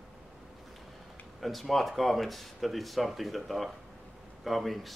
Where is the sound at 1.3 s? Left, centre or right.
Centre.